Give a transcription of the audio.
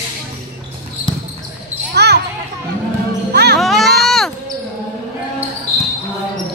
Oo!